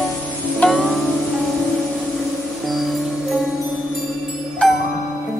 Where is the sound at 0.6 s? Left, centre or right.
Centre.